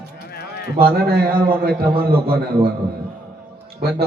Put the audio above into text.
મારે નહીં હાલવાનો, તમારા લોકોને હાલવાનો છે. બંધ.